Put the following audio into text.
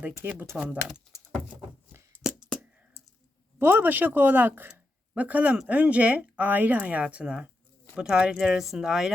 Butondan. Boğa, Başak, Oğlak. Bakalım önce aile hayatına. Bu tarihler arasında aile